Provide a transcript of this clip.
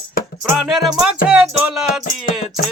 প্রাণের মাঝে দোলা দিয়েছে।